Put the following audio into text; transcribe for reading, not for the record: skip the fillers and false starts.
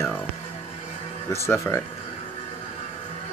Good stuff, right?